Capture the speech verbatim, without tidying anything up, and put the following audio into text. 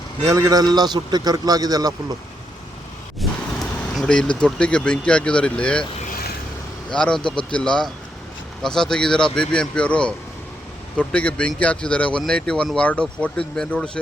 ಮೇಲ್ಗಡೆ ಎಲ್ಲ ಸುಟ್ಟು ಕರ್ಕಲಾಗಿದೆ ಎಲ್ಲ ಫುಲ್ಲು. ನೋಡಿ, ಇಲ್ಲಿ ತೊಟ್ಟಿಗೆ ಬೆಂಕಿ ಹಾಕಿದ್ದಾರೆ. ಇಲ್ಲಿ ಯಾರು ಅಂತ ಗೊತ್ತಿಲ್ಲ. ಕಸ ತೆಗಿದಿರ B B M P ಅವರು ತೊಟ್ಟಿಗೆ ಬೆಂಕಿ ಹಾಕ್ಸಿದ್ದಾರೆ. One eighty one ward, fourteen main road.